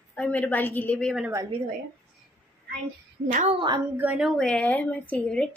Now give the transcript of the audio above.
और मेरे बाल गीले भी है, मैंने बाल भी धोए हैं। And now I am gonna wear my favourite.